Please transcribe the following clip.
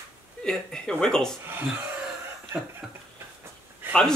It wiggles. I'm just